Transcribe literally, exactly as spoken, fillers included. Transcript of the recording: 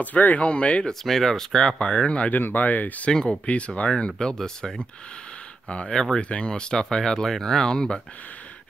It's very homemade. It's made out of scrap iron. I didn't buy a single piece of iron to build this thing. Uh, everything was stuff I had laying around, but